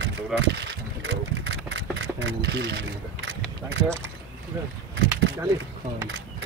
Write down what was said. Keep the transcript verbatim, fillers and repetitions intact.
Dobra. Danke. Gerne.